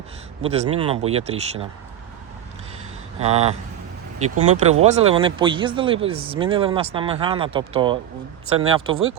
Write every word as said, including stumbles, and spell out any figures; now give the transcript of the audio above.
Буде змінено, бо є тріщина. А, яку ми привозили, вони поїздили, змінили в нас на Мегана. Тобто це не автовикуп.